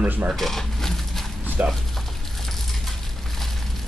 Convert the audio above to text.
Market stuff.